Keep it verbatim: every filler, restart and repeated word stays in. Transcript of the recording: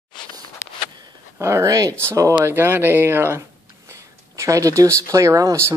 Alright, so I got a, uh, tried to do play around with some.